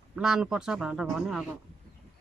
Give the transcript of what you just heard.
लानुपर्छ भनेर भन्यो अब।